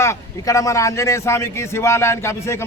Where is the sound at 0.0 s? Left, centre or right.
Centre.